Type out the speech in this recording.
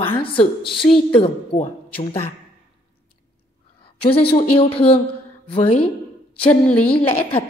Sự suy tưởng của chúng ta. Chúa Giêsu yêu thương với chân lý lẽ thật.